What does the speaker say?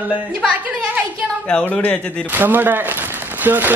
ഇനി ബാക്കിയുള്ള ഞാൻ കഴിക്കണം. അവളൂടി കഴിച്ച തീരും. നമ്മുടെ.